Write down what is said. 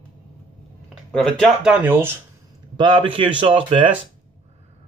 We have a Jack Daniel's barbecue sauce base.